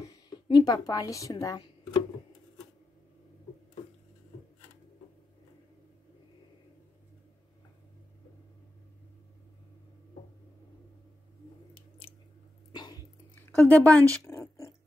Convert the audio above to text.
не попали сюда. Когда баночка.